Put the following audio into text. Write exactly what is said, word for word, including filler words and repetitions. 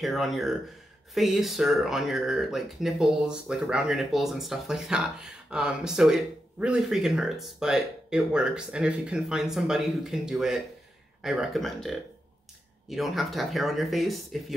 Hair on your face or on your like nipples, like around your nipples and stuff like that. Um, so it really freaking hurts, but it works. And if you can find somebody who can do it, I recommend it. You don't have to have hair on your face if you